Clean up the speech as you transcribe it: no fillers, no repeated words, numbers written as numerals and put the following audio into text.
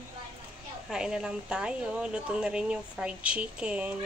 Kain na lang tayo. Luto na rin yung fried chicken.